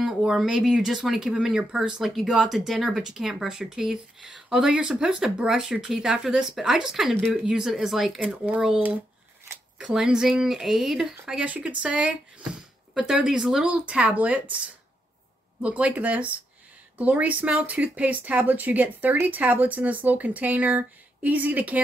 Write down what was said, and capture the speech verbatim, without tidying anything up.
Or maybe you just want to keep them in your purse, like you go out to dinner but you can't brush your teeth. Although you're supposed to brush your teeth after this, but I just kind of do use it as like an oral cleansing aid, I guess you could say. But they're these little tablets, look like this. Glory Smile toothpaste tablets. You get thirty tablets in this little container. Easy to carry.